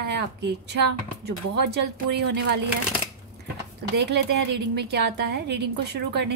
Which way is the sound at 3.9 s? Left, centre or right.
Right.